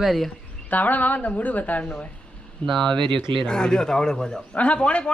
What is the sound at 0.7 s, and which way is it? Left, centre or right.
A woman's voice, left.